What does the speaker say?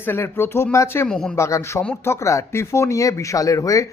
এর প্রথম ম্যাচে মোহনবাগান সমর্থকরা টিফো নিয়ে বিশালের হয়ে